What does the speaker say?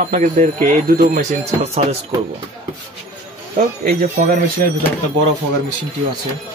আপনাদেরকে এই দুটো মেশিন সাজেস্ট করব। তো এই যে ফগার মেশিনের ভিতরে আপনার বড় ফগার মেশিনটিও আছে।